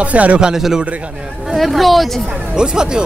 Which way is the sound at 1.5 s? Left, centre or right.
Centre.